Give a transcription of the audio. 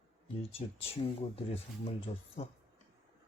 이 집 친구들이 선물 줬어?